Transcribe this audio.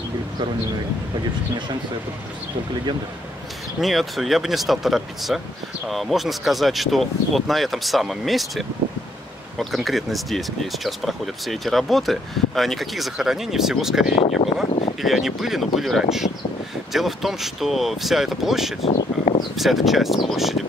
Были похоронены погибшие кинешемцы, это только легенда? Нет, я бы не стал торопиться. Можно сказать, что вот на этом самом месте, вот конкретно здесь, где сейчас проходят все эти работы, никаких захоронений всего скорее не было. Или они были, но были раньше. Дело в том, что вся эта площадь, вся эта часть площади